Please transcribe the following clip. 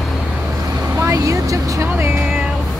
My YouTube channel.